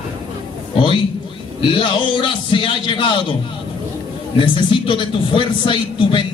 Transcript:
Hoy la hora se ha llegado. Necesito de tu fuerza y tu bendición.